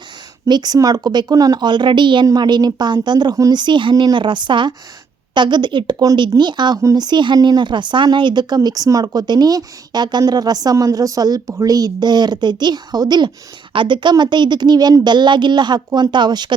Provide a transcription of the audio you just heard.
Mix ಮಾಡ್ಕೋಬೇಕು. ನಾನು already ಏನು ಮಾಡೀನಿಪ್ಪ ಅಂತಂದ್ರೆ ಹುಣಸೆ ಹಣ್ಣಿನ ರಸ ತೆಗೆದು ಇಟ್ಕೊಂಡಿದ್ನಿ. ಆ ಹುಣಸೆ ಹಣ್ಣಿನ ರಸಾನ ಇದಕ್ಕೆ ಮಿಕ್ಸ್ ಮಾಡ್ಕೋತೀನಿ. ಯಾಕಂದ್ರೆ ರಸಮ್ ಅಂದ್ರೆ ಸ್ವಲ್ಪ ಹುಳಿ ಇದ್ದೇ ಇರ್ತೈತಿ, ಹೌದಿಲ್ಲ? ಅದಕ್ಕೆ ಮತ್ತು ಇದಕ್ಕೆ ನೀವೇನು ಬೆಲ್ಲ ಗಿಲ್ಲ ಹಾಕುವಂಥ ಅವಶ್ಯಕತೆ.